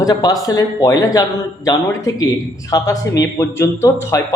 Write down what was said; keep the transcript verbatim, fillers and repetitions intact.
হাজার পাঁচ সালের পয়লা জানুয়ারি থেকে সাতাশে মে পর্যন্ত ছয়।